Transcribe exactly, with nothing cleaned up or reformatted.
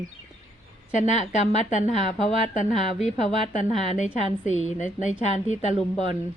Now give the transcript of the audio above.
ชนะกามตัณหาภวตัณหาวิภวตัณหาในฌานสี่ในในฌานที่ตะลุมบอล